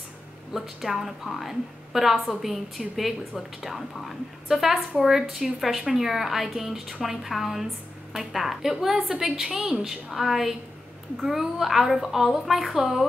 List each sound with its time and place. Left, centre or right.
0.5 s a woman's voice: centre